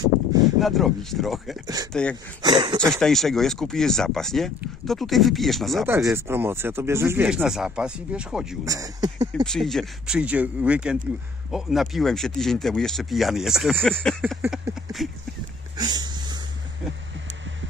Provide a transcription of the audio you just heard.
Nadrobić trochę. To jak coś tańszego jest, kupujesz zapas, nie? To tutaj wypijesz na zapas. No tak, jest promocja, to bierzesz więcej. Wypijesz na zapas i będziesz chodził, no. I przyjdzie weekend i o, napiłem się tydzień temu, jeszcze pijany jestem.